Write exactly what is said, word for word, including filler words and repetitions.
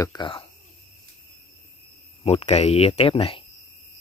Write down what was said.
Được một cái tép này.